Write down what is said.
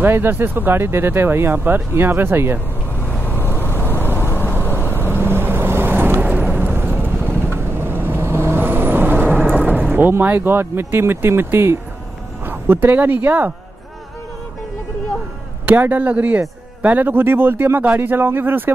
भाई इधर से इसको गाड़ी दे देते हैं भाई, यहाँ पर, यहाँ पे सही है। ओ my God, मिट्टी मिट्टी मिट्टी। उतरेगा नहीं क्या? क्या डर लग रही है? पहले तो खुद ही बोलती है मैं गाड़ी चलाऊंगी, फिर उसके।